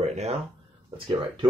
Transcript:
Right now, let's get right to